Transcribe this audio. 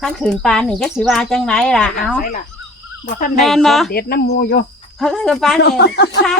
คันขืนปานนี่จักสิว่าจังไรล่ะเอา บ่ทันได้ แม่นบ่ เด็ดน้ำหมูอยู่ เขาก็ปานนี่ค่า